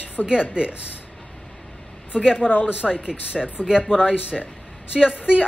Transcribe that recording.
Forget this. Forget what all the psychics said. Forget what I said. See,